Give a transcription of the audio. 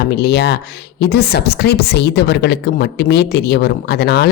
இல்லையா? இது சப்ஸ்கிரைப் செய்தவர்களுக்கு மட்டுமே தெரிய வரும். அதனால்.